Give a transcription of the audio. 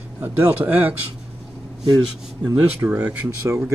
Delta x is in this direction, so we're